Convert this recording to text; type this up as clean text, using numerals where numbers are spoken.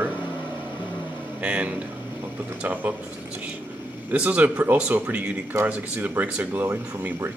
And I'll put the top up. This is also a pretty unique car. As you can see, the brakes are glowing for me.